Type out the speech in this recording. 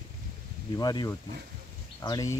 बिमारी होती आणि.